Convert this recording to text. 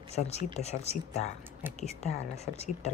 Salsita, salsita. Aquí está la salsita.